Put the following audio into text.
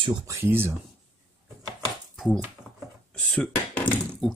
Surprise pour ceux ou